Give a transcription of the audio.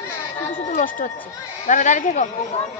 শুধু শুধু নষ্ট হচ্ছে। দাঁড়া, দাঁড়িয়ে থেকো।